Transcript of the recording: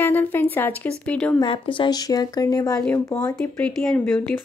Channel. Friends, आज के इस वीडियो में मैं आपके साथ शेयर करने वाली हूँ बहुत ही pretty and beautiful.